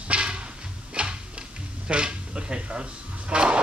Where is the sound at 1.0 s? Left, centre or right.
Right.